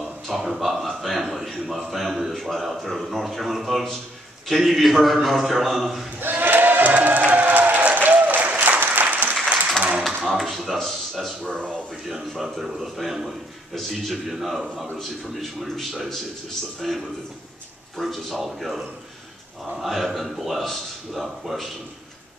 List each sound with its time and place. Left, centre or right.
0.3 s a sound: centre
4.5 s a man's voice: centre
6.1 s a sound: right
7.1 s applause: right
10.3 s tap: centre
11.4 s speech: right
12.1 s a man's voice: centre